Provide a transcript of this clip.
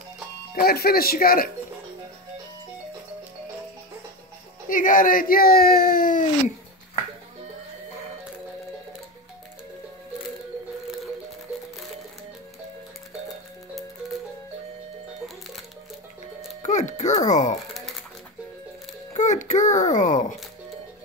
Go ahead, finish. You got it. You got it. Yay! Good girl. Good girl.